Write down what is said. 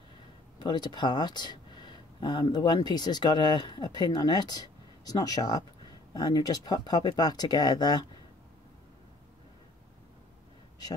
Pull it apart. The one piece has got a pin on it. It's not sharp. And you just pop it back together. Shut.